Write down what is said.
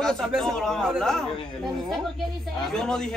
Tal vez todo lo han hablado. Pero usted por qué dice eso? Yo no dije.